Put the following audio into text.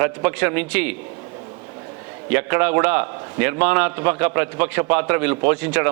ప్రతిపక్షం నుంచి ఎక్కడా కూడా నిర్మాణాత్మక ప్రతిపక్ష పాత్ర వీళ్ళు పోషించడం.